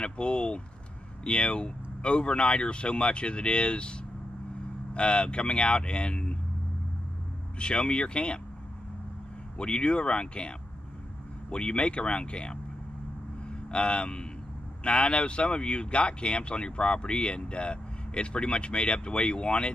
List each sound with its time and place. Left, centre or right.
0.0 s speech: left
4.9 s speech: left
7.5 s speech: left
9.6 s speech: left
11.5 s speech: left